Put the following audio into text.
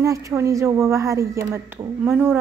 መኪናቸውን ይዘው በባህር እየመጡ መኖሪያ።